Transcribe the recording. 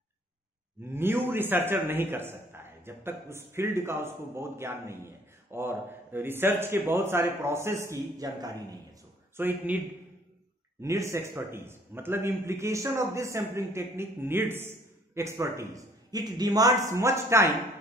New researcher नहीं कर सकता है जब तक उस फील्ड का उसको बहुत ज्ञान नहीं है और रिसर्च के बहुत सारे प्रोसेस की जानकारी नहीं है। So it needs expertise, मतलब implication of this sampling technique needs expertise. It demands much time.